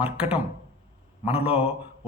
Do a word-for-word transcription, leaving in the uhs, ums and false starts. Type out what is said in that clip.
మర్కటం మనలో.